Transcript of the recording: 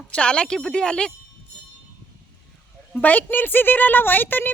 ಚಾಲಾಕಿ ಬುದ್ಧಿ ಅಲ್ಲಿ ಬೈಕ್ ನಿಲ್ಸಿದ್ದೀರಲ್ಲ, ಹೋಯ್ತು.